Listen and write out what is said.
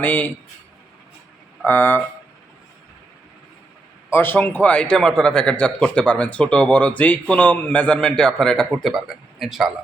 মানে অসংখ্য আইটেম আপনারা প্যাকেটজাত করতে পারবেন, ছোট বড় যেই কোনো মেজারমেন্টে আপনারা এটা করতে পারবেন ইনশাআল্লাহ।